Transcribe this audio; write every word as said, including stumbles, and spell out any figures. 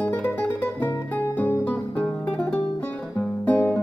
(no speech)